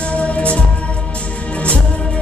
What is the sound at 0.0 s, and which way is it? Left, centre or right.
Music, left.